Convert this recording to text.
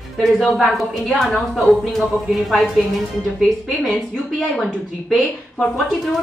The Reserve Bank of India announced the opening up of Unified Payments Interface Payments UPI 123 Pay for 40 crore.